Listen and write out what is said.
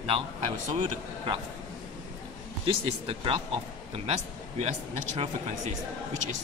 Now I will show you the graph. This is the graph of the mass vs natural frequencies, which is